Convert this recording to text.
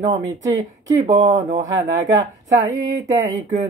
の道、希望の花が咲いていく。